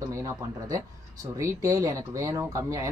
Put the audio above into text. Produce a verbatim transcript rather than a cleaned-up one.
மெயினாக பண்ணுறது. So retail எனக்கு வேணும் கம்மியாக.